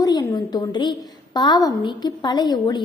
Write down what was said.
சூரியன் முன் தோன்றி பாவம் நீக்கி பழைய ஒளி.